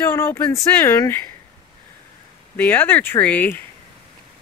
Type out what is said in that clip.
Don't open soon, the other tree.